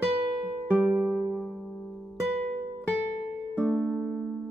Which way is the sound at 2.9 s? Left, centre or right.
Left.